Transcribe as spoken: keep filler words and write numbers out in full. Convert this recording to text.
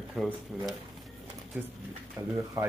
Close to the, just a little high.